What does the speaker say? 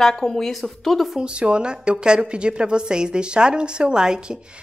Como isso tudo funciona, eu quero pedir para vocês deixarem o seu like,